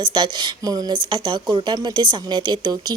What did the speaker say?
असतात. म्हणूनच आता कोर्टामध्ये सांगण्यात येतो की.